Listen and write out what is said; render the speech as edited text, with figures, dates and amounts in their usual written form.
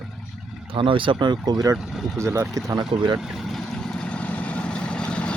থানা হয়েছে আপনার কবিরহাট উপজেলা আর কি, থানা কবিরহাট।